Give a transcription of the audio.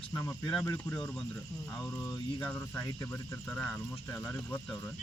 ನಮ್ಮ ಪೀರಾ ಬಿಳಿಕುರಿ ಅವ್ರು ಬಂದರು. ಅವರು ಈಗಾದರೂ ಸಾಹಿತ್ಯ ಬರಿತಿರ್ತಾರೆ, ಆಲ್ಮೋಸ್ಟ್ ಎಲ್ಲರಿಗೂ ಗೊತ್ತವ್ರು.